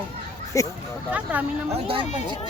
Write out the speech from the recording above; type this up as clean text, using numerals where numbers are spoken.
Ang dami naman yan.